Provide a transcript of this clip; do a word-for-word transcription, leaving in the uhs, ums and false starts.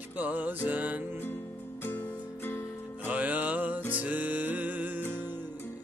Bazen hayatı.